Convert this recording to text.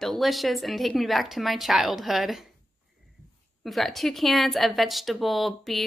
Delicious and take me back to my childhood. We've got 2 cans of vegetable